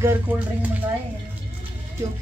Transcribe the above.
घर cold drink मंगाए हैं क्योंकि।